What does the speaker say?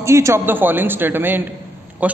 Each of the following statement.